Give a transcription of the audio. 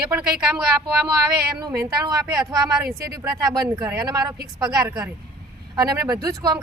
જે પણ કંઈ કામ આપવામાં આવે એમનું મહેનતાણું આપે અથવા અમારો ઇન્સેન્ટિવ પ્રથા બંધ કરે અને મારો ફિક્સ પગાર કરે અને અમને બધું જ કામ.